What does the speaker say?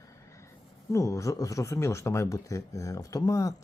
Ну, зрозуміло, що там має бути автомат.